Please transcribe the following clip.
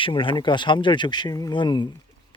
적심을 하니까 3절 적심은.